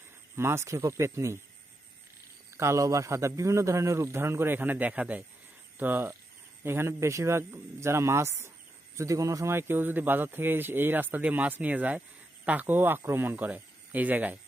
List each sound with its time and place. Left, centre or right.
0.3 s speech: right
2.6 s speech: right